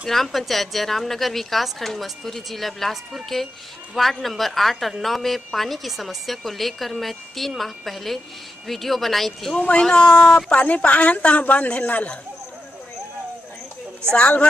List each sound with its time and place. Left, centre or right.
0.0 s a woman's voice: centre
9.6 s a woman's voice: left
10.5 s a woman's voice: left
14.1 s a woman's voice: left